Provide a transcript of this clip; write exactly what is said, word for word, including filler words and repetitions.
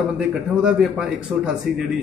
بندے اکٹھے، اوہدا وی آپاں اک سو اٹھاسی جیہڑی۔